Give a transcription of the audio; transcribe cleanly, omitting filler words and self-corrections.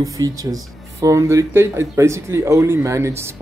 Features. From the dictator, it basically only managed.